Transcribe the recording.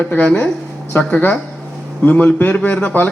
పెట్టగానే చక్కగా మిమ్మల్ని పేరు పేరున.